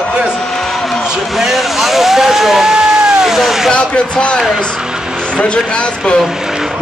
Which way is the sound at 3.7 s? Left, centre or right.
Left.